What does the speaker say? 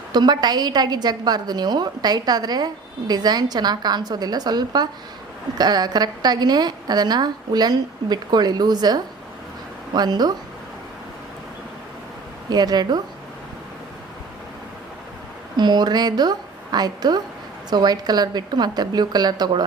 ತುಂಬ ಟೈಟಾಗಿ ಜಗ್ಬಾರ್ದು ನೀವು. ಟೈಟ್ ಆದರೆ ಡಿಸೈನ್ ಚೆನ್ನಾಗಿ ಕಾಣಿಸೋದಿಲ್ಲ. ಸ್ವಲ್ಪ ಕರೆಕ್ಟಾಗಿಯೇ ಅದನ್ನು ಉಲನ್ ಬಿಟ್ಕೊಳ್ಳಿ ಲೂಸ್. 1, 2, ಮೂರನೇದು ಆಯಿತು. So white colour ಬಿಟ್ಟು ಮತ್ತೆ ಬ್ಲೂ ಕಲರ್ ತಗೊಳ್ಳೋಣ.